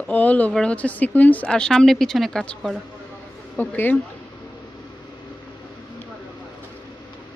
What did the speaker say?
All over হচ্ছে sequence আর সামনে পিছনে কাজ করা। ওকে।